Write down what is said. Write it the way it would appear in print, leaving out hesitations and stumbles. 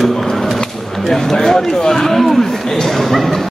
What is the rule?